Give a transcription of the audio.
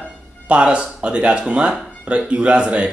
पारस अधिराज कुमार र युवराज रहेका।